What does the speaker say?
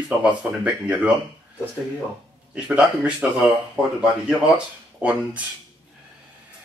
Noch was von dem Becken hier hören. Das denke ich auch. Ich bedanke mich, dass ihr heute beide hier wart und